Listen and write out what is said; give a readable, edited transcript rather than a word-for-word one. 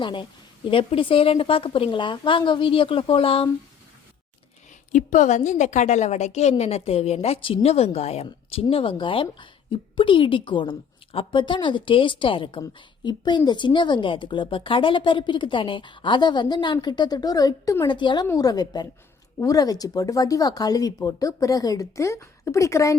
தானே. இதை எப்படி செய்கிறேன்னு பார்க்க போகிறீங்களா? வாங்க வீடியோக்குள்ளே போகலாம். இப்போ வந்து இந்த கடலை வடைக்கு என்னென்ன தேவையாண்டா, சின்ன வெங்காயம் இப்படி இடிக்கணும், அப்போ தான் அது டேஸ்ட்டாக இருக்கும். இப்போ இந்த சின்ன வெங்காயத்துக்குள்ளே இப்போ கடலை பருப்பு இருக்குது தானே, அதை வந்து நான் கிட்டத்தட்ட ஒரு 8 மணித்தியாலம் ஊற வைப்பேன். ஊற வச்சு போட்டு வடிவாக கழுவி போட்டு பிறகு எடுத்து இப்படி கிரைண்ட்.